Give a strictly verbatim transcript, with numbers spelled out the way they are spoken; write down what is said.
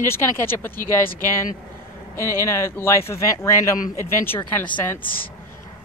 Just kind of catch up with you guys again in, in a life event, random adventure kind of sense.